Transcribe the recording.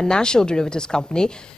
Financial Derivatives Company.